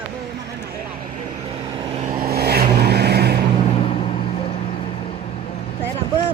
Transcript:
เบอร์มาทางไหนล่ะ แต่ละเบอร์